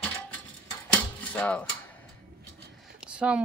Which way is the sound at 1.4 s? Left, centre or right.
Centre.